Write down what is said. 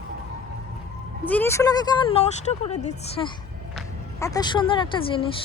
জিনিসগুলোকে কেমন নষ্ট করে দিচ্ছে, এত সুন্দর একটা জিনিস।